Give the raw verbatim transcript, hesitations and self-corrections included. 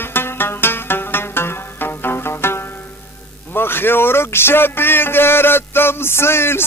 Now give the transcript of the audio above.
مخې ورک شه بې غیرت تمثیل.